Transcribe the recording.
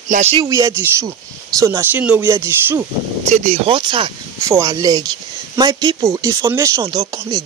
Na she wear the shoe, so na she know where the shoe take dey hurt her for her leg. My people, information don come again.